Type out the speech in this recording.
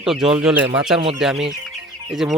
জল জলে মাচার মধ্যে আমি এই যে।